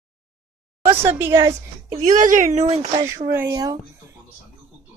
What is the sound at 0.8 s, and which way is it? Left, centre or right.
Speech, right.